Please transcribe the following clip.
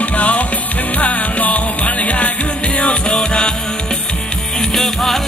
เราเป็นมารอฝันแค่คืนเดียวเท่านั้น เธอพัน